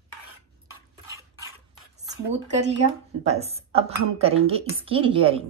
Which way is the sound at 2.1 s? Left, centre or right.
Centre.